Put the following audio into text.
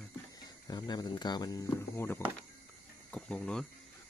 Hôm nay mình tình cờ mình mua được một cục nguồn nữa.